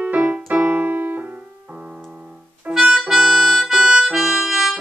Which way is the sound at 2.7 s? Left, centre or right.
Centre.